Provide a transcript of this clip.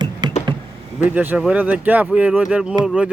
বিদেশে পড়ে দেখা এই রোদের।